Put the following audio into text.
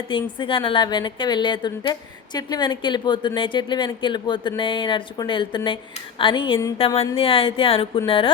Things కానీ అలా వెనక్కి వెళ్ళేతుంటే చెట్లు వెనక్కి వెళ్ళిపోతున్నాయి, చెట్లు వెనక్కి వెళ్ళిపోతున్నాయి, నడుచుకుంటూ వెళ్తున్నాయి అని ఎంతమంది అయితే అనుకున్నారో.